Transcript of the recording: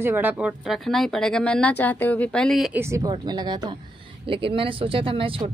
मुझे बड़ा पॉट रखना ही पड़ेगा। मैं ना चाहते हुए भी, पहले ये इसी पॉट में लगा था, लेकिन मैंने सोचा था मैं छोटे।